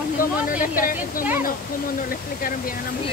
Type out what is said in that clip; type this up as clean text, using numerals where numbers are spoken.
Como no le explicaron bien a la mujer.